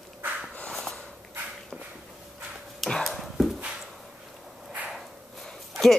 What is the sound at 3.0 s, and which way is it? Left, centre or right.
Dog, centre.